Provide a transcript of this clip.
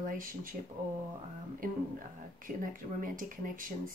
Relationship or in romantic connections.